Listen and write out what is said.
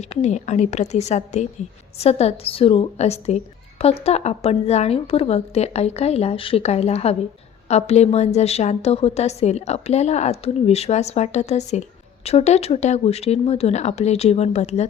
ऐकणे आणि प्रतिसाद देणे सतत सुरू असते. फक्त आपण जाणीवपूर्वक ते ऐकायला शिकायला हवे. आपले मन जर शांत होत असेल, आपल्याला आतून विश्वास वाटत असेल, छोट्या छोट्या गोष्टींमधून आपले जीवन बदलत.